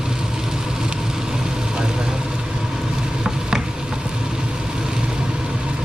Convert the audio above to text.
ใส่ไปครับ